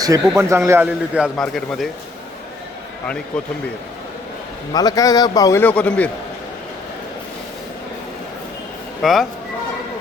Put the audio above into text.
शेपू पण चांगली आलेली होती आज मार्केटमध्ये आणि कोथिंबीर. मला काय काय भाव गेले हो कोथिंबीर? हा.